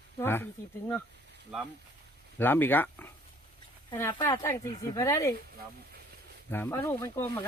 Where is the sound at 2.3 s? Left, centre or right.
Centre.